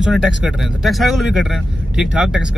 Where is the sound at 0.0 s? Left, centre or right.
Centre.